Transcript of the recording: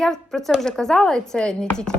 Я про це вже казала, і це не тільки.